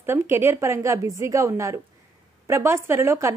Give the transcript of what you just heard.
Career పరంగా బిజీగా ఉన్నారు. ప్రభాస్ త్వరలో.